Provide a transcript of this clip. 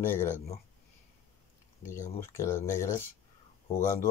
Negras, ¿no? Digamos que las negras jugando.